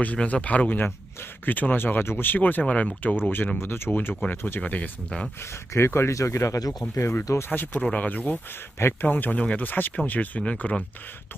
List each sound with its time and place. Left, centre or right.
0.0 s speech: left
2.3 s speech: left
2.6 s speech: left
3.0 s speech: left
4.6 s speech: left
5.7 s speech: left
7.2 s speech: left
7.8 s speech: left
8.1 s speech: left
10.4 s speech: left